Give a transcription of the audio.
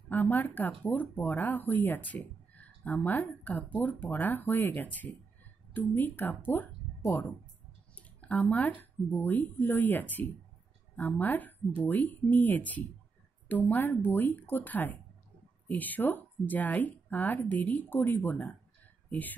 আমার কাপড় পরা হইয়াছে। আমার কাপড় পরা হয়ে গেছে। তুমি কাপড় পরো। আমার বই লইয়াছি। আমার বই নিয়েছি। তোমার বই কোথায়? এসো যাই, আর দেরি করিব না। এসো।